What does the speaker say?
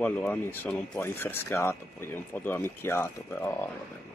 Allora mi sono un po' infrescato, poi un po' dormicchiato, però vabbè.